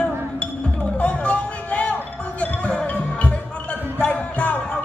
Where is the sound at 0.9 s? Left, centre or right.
Centre.